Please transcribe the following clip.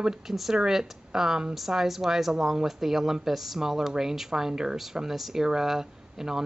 I would consider it size-wise along with the Olympus smaller rangefinders from this era in all.